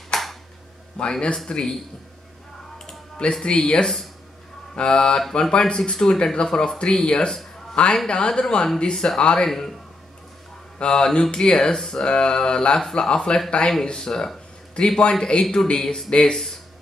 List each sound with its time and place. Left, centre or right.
0.1 s a sound: centre
1.0 s speech: left
2.9 s a sound: left
3.4 s speech: left
9.5 s a man's voice: centre
10.8 s speech: left